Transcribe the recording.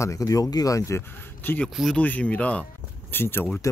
근데 여기가 이제 되게 구도심이라 진짜 올 때.